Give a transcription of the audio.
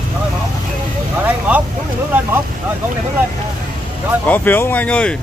Rồi một. Rồi đây một, chú này bước lên một. Rồi cô này bước lên. Rồi, có phiếu không anh ơi?